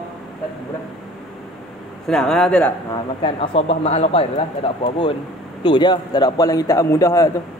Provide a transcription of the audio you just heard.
Satu lah. Senang lah, betul tak? Ha, makan asabah ma'al ghair lah, tak ada apa pun. Tu je, tak ada apa dalam kitab, mudah lah tu.